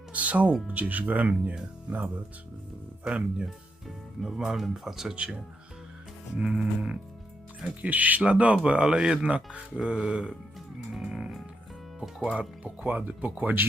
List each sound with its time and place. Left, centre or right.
0.1 s music: right
0.7 s speech: right
3.0 s speech: right
3.4 s speech: centre
5.1 s speech: right
7.8 s speech: right; by 10.3 s centre
10.9 s music: centre
12.2 s speech: right
12.8 s speech: right